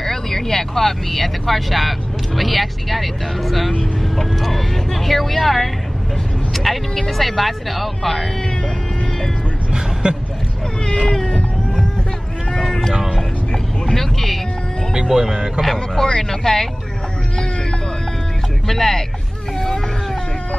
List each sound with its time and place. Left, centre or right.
0.0 s speech: centre
10.0 s speech: right
12.6 s a sound: centre
13.5 s vehicle: centre
15.0 s speech: right
15.6 s speech: centre
16.0 s speech: centre
18.7 s speech: centre